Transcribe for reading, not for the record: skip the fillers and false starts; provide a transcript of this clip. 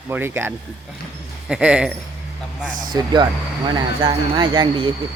บริการ สุดยอด หัวหน้าช่างมาอย่างดี